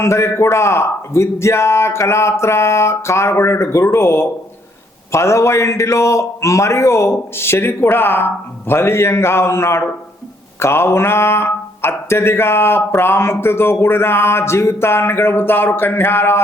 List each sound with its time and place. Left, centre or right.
0.0 s speech: left